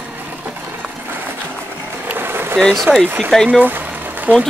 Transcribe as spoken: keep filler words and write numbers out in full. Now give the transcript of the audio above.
E é isso aí, fica aí meu ponto.